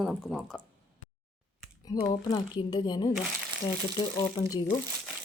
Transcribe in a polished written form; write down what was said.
നമുക്ക് നോക്കാം. ഇത് ഓപ്പൺ ആക്കിയിട്ടുണ്ട്. ഞാൻ ഇതാ പാക്കറ്റ് ഓപ്പൺ ചെയ്തു.